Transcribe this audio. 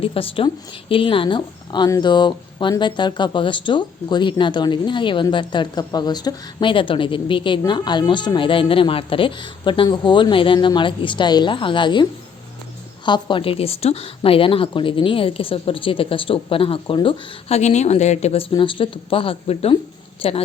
First ಇಲ್ಲಿ ನಾನು ಒಂದು 1/3 ಕಪ್ ಆಗೋಷ್ಟು ಗೋಧಿ ಹಿಟ್ಟನ್ನ ತೊಗೊಂಡಿದ್ದೀನಿ. ಹಾಗೆ 1/3 ಕಪ್ ಆಗೋಷ್ಟು ಮೈದಾ ತೊಗೊಂಡಿದ್ದೀನಿ. ಬೇಕೆ ಇದನ್ನ ಆಲ್ಮೋಸ್ಟ್ ಮೈದಾಯಿಂದಲೇ ಮಾಡ್ತಾರೆ, ಬಟ್ ನಂಗೆ ಹೋಲ್ ಮೈದಾಯಿಂದ ಮಾಡೋಕ್ಕೆ ಇಷ್ಟ ಇಲ್ಲ. ಹಾಗಾಗಿ ಹಾಫ್ ಕ್ವಾಂಟಿಟಿಯಷ್ಟು ಮೈದಾನ ಹಾಕ್ಕೊಂಡಿದ್ದೀನಿ. ಅದಕ್ಕೆ ಸ್ವಲ್ಪ ರುಚಿ ತಕ್ಕಷ್ಟು ಉಪ್ಪನ್ನು ಹಾಕ್ಕೊಂಡು, ಹಾಗೆಯೇ ಒಂದು 2 ಟೇಬಲ್ ಸ್ಪೂನಷ್ಟು ತುಪ್ಪ ಹಾಕಿಬಿಟ್ಟು ಚೆನ್ನಾಗಿ.